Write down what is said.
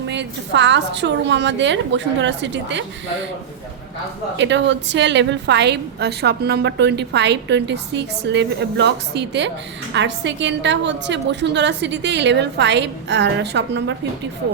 First showroom আমাদের বসুন্ধরা সিটিতে। এটা হচ্ছে level 5, shop number 25, 26, block সিতে। আর সেকেন্ডটা হচ্ছে বসুন্ধরা সিটিতে, লেভেল 5 আর শপ নাম্বার 54।